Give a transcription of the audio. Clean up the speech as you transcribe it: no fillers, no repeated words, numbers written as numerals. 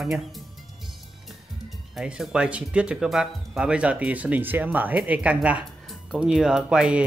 Nhé. Đấy, sẽ quay chi tiết cho các bác. Và bây giờ thì Xuân Đình sẽ mở hết e căng ra cũng như quay.